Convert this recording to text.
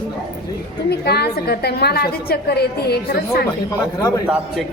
तुम्ही का असं करताय? मला आधीच चक्कर येते, खरंच सांगते. भाजीपाला खराब आहे. ताप चेक.